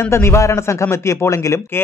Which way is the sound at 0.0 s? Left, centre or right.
Left.